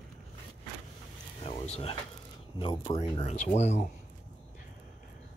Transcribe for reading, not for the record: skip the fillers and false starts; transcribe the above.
That was a no-brainer as well.